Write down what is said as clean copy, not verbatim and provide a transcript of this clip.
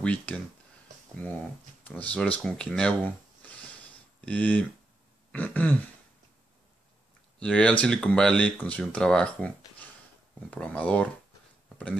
Weekend, como con asesores como Kinevo. Y llegué al Silicon Valley, conseguí un trabajo como programador. Aprendí.